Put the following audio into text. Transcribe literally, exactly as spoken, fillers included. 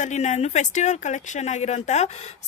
ಅಲ್ಲಿ ನಾನು festival collection ಆಗಿರುವಂತಹ.